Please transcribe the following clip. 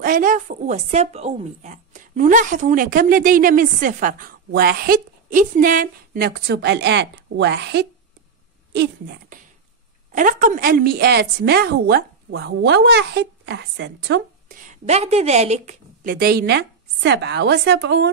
700. نلاحظ هنا كم لدينا من صفر؟ 1 2. نكتب الآن 1 2. رقم المئات ما هو؟ وهو 1. أحسنتم. بعد ذلك لدينا 77.